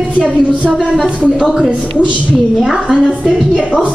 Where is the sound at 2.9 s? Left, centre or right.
Right.